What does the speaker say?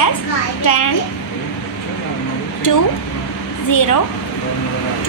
10 2 0.